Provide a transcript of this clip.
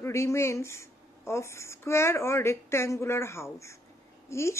Remains of square or rectangular house. Each